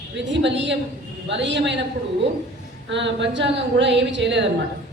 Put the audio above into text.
విధి బలీయమైనప్పుడు పంచాంగం కూడా ఏమి చేయలేదన్నమాట.